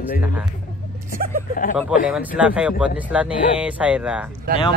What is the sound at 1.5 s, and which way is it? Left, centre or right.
Speech, left.